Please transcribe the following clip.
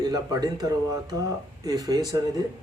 ఇలా పడిన తర్వాత ఈ ఫేస్ అనేది